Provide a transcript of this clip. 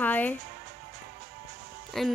Hi. I'm